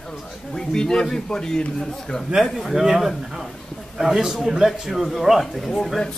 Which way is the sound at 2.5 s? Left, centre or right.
Centre.